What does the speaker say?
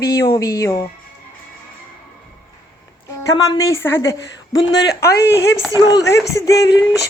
Viyo viyo. Tamam neyse hadi. Bunları ay hepsi devrilmiş.